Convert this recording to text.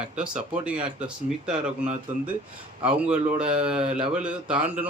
Actor, supporting actor Smitha Raghunath வந்து அவங்களோட level தாண்டணும்.